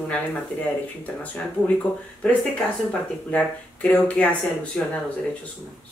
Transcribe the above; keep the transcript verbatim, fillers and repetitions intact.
En materia de derecho internacional público, pero este caso en particular creo que hace alusión a los derechos humanos.